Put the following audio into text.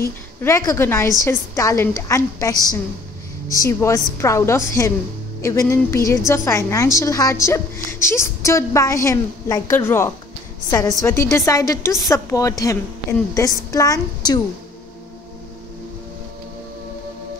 Recognized his talent and passion. She was proud of him. Even in periods of financial hardship, she stood by him like a rock. Saraswati decided to support him in this plan too.